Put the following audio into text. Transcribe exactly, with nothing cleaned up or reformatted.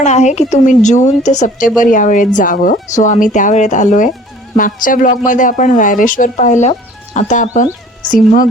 आहे की तुम्ही जून ते सप्टेंबर या वेळेत जावं. सो आम्ही त्या वेळेत आलोय. मागच्या ब्लॉगमध्ये आपण रायरेश्वर पाहिलं, आता आपण सिंह.